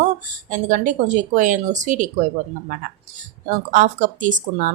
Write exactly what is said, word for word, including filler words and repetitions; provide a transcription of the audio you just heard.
ఎందుకంటే కొంచెం ఎక్కువ స్వీట్ ఎక్కువ అయిపోతుంది అనమాట. హాఫ్ కప్ తీసుకున్నాను.